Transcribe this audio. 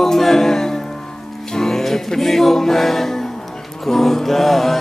Και πνίγομαι κοντά.